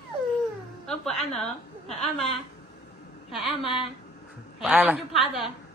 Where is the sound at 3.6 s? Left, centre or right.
Centre.